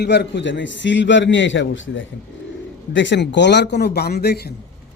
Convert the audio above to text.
Silver খুঁজেন, এই silver নিয়ে এসে বসছি। দেখেন, দেখছেন গলার কোনো বান দেখেন?